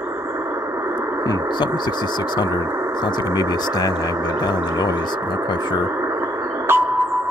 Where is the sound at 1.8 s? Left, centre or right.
Left.